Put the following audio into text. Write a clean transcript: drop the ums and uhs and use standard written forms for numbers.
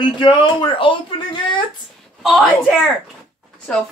We go, we're opening it! Oh, it's hair! So.